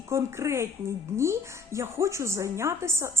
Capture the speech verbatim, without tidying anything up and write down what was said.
Конкретні дні я хочу зайнятися.